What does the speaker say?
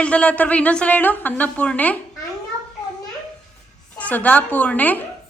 ಹೇಳ್ದಲ್ಲ ಅಥರ್ವ, ಇನ್ನೊಂದ್ಸಲ ಹೇಳು. ಅನ್ನಪೂರ್ಣೆ ಸದಾಪೂರ್ಣೆ.